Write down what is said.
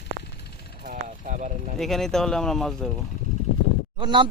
হ্যাঁ, খাবারের নাম। এখানেই তাহলে আমরা মাছ ধরবো। নাম।